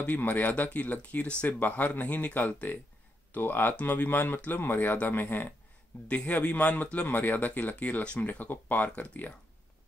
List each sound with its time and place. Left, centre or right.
0.0 s speech: left